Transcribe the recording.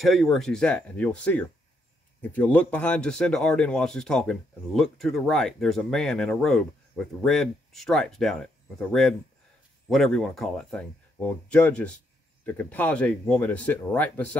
Tell you where she's at, and you'll see her. If you look behind Jacinda Ardern while she's talking and look to the right, there's a man in a robe with red stripes down it, with a red, whatever you want to call that thing. Well, the Ketanji woman is sitting right beside.